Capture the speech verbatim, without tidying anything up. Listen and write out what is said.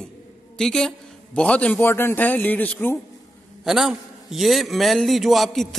ठीक है, बहुत इंपॉर्टेंट है लीड स्क्रू, है ना। ये मेनली जो आपकी।